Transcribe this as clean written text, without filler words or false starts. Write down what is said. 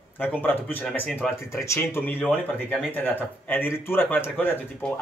L'ha comprato più, ce l'ha messo dentro altri 300 milioni, praticamente è andata, e addirittura con altre cose è andato tipo.